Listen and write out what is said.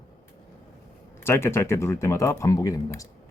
짧게 짧게 누를 때마다 반복이 됩니다.